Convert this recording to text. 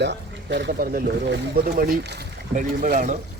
നേരത്തെ പറഞ്ഞല്ലോ, ഒരു 9 മണി കഴിയുമ്പോഴാണ്.